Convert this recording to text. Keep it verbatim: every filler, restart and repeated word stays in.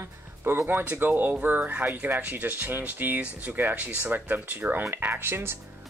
But we're going to go over how you can actually just change these so you can actually select them to your own actions.